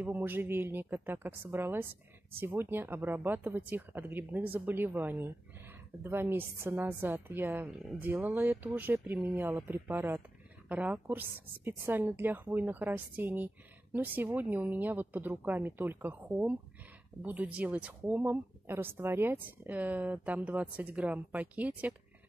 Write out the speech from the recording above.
Можжевельника, так как собралась сегодня обрабатывать их от грибных заболеваний. 2 месяца назад я делала это уже, применяла препарат «Ракурс» специально для хвойных растений. Но сегодня у меня вот под руками только хом. Буду делать хомом, растворять там 20 грамм пакетик.